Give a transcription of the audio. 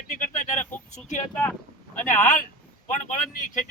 ખેતી કરતા ત્યારે ખૂબ સુખી હતા અને હાલ પણ બળદની ખેતી.